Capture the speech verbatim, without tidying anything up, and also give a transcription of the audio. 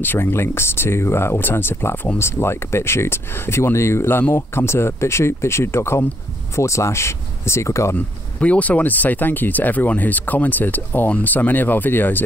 Censoring links to uh, alternative platforms like BitChute. If you want to learn more, come to BitChute, bitchute dot com forward slash The Secret Garden. We also wanted to say thank you to everyone who's commented on so many of our videos.